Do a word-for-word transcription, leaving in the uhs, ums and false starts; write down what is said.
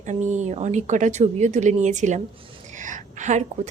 আমি অনেক কটা ছবিও তুলে নিয়েছিলাম। আর কোথায়।